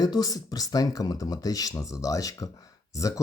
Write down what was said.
Є досить простенька математична задачка, за